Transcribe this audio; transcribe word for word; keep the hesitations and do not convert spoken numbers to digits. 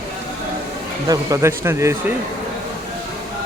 అంటే ఒక ప్రదక్షిణ చేసి.